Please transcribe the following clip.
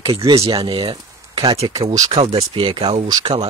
کە گوێزیان هەیە کاتێک کە وشکەڵ دەست پێکا و وشکەڵە.